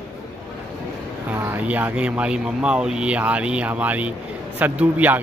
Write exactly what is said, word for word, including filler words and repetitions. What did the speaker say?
हाँ, ये आ गई हमारी मम्मा और ये आ रही है हमारी सद्दू भी आ।